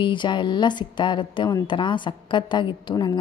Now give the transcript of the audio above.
ಬೀಜ ಎಲ್ಲ ಸಿಗ್ತಾ ಇರುತ್ತೆ. ಒಂಥರ ಸಖತ್ತಾಗಿತ್ತು ನನಗೆ.